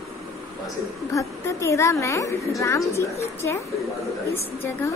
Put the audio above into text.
भक्त तेरा मैं, राम जी की जय। इस जगह।